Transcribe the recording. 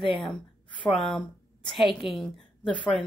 them from taking the friend.